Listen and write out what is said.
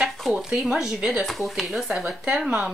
Chaque côté, moi j'y vais de ce côté-là, ça va tellement